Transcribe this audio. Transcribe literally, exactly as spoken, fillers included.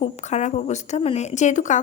খুব খারাপ অবস্থা, মানে যেহেতু।